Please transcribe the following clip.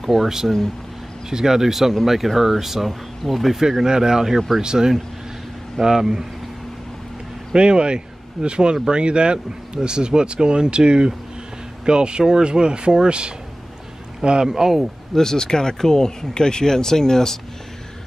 Course, and she's got to do something to make it hers, so we'll be figuring that out here pretty soon. But anyway, I just wanted to bring you that. This is what's going to Gulf Shores for us. Oh, this is kind of cool in case you hadn't seen this.